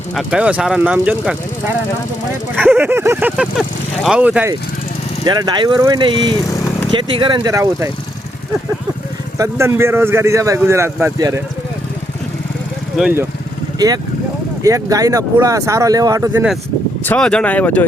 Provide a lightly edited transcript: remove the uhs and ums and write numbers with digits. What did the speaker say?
આ કયો સારા નામ જો ને કાક. આવું થાય જ્યારે ડ્રાઈવર હોય ને એ ખેતી કરે ને ત્યારે આવું થાય. તદ્દન બેરોજગારી છે ભાઈ ગુજરાતમાં અત્યારે. જોઈ લો, એક એક ગાયના પૂળા સારો લેવા હાટુ થઈને 6 જણા આવ્યા. જો.